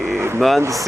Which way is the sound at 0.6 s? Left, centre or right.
Right.